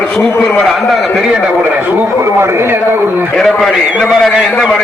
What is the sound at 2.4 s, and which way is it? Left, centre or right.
Speech, right.